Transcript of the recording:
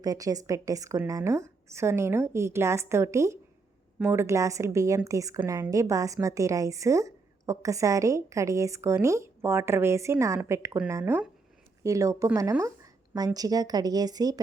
Prepare చేసి పెట్టేసుకున్నాను. So నేను ఈ గ్లాస్ తోటి 3 గ్లాసులు బియ్యం తీసుకున్నాను అండి. బాస్మతి రైస్ ఒక్కసారి కడిగేసుకొని వాటర్ వేసి నానపెట్టుకున్నాను. ఈలోపు మనము మంచిగా కడిగేసి.